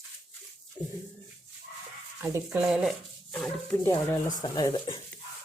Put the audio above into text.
അടുക്കളയിലെ അടുപ്പിന്റെ അവിടെയുള്ള സ്ഥലം ഇത്.